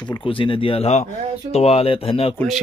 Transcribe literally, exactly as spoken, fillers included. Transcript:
شوفوا الكوزينة ديالها، الطواليط هنا، كلشي.